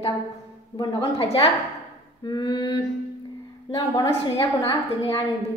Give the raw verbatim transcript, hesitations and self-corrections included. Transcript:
Tabuk bo nogon phaijak nong bono siniya khuna tini ani.